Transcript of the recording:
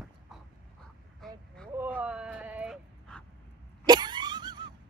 Good boy.